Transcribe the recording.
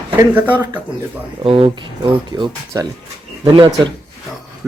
शेणखतावरच टाकून देतो आम्ही. Okay okay okay चालेल, धन्यवाद सर. हो.